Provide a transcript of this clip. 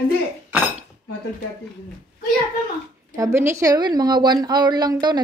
Hindi. Mga 12:30 yun. Kuya, tama. Sabi ni Sherwin, mga 1 hour lang daw.